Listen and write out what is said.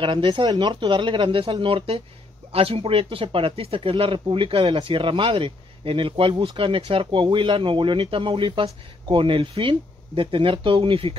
Grandeza del norte, o darle grandeza al norte, hace un proyecto separatista que es la República de la Sierra Madre, en el cual busca anexar Coahuila, Nuevo León y Tamaulipas con el fin de tener todo unificado.